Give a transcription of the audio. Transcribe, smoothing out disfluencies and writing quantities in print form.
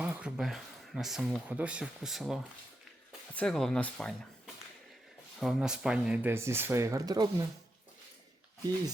Пагорби, на саму Ходосівку село. А це головна спальня. Головна спальня йде зі своєю гардеробною і